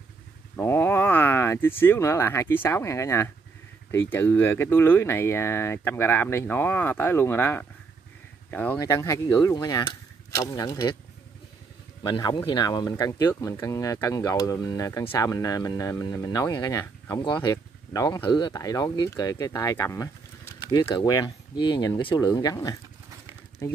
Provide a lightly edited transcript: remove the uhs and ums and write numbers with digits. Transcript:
Đó, chút xíu nữa là 2,6 kg nha cả nhà. Thì trừ cái túi lưới này 100 gram đi, nó tới luôn rồi đó. Trời ơi, ngay chân 2,5 kg luôn cả nhà. Công nhận thiệt. Mình không khi nào mà mình cân trước, mình cân rồi mà mình cân sau mình nói nha cả nhà. Không có thiệt. Đón thử tại đón biết cái tay cầm á, biết cờ quen với nhìn cái số lượng rắn nè.